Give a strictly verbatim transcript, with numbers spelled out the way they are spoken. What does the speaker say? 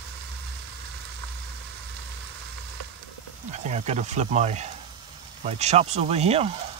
I think I've got to flip my, my chops over here.